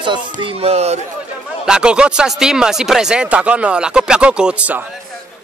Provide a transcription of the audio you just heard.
Steam. La Cocozza Steam si presenta con la coppia Cocozza.